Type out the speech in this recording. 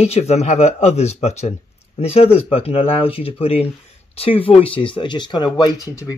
Each of them have a others button, and this others button allows you to put in two voices that are just kind of waiting to be